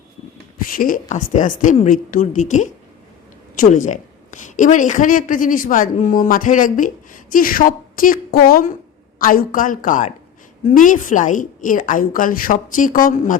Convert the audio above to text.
সে আস্তে আস্তে মৃত্যুর দিকে চলে যায়। এবার এখানে একটা জিনিস মাথায় রাখবে যে সবচেয়ে কম আয়ুকাল কার? মে ফ্লাই এর আয়ুকাল সবচেয়ে কম, মাত্র।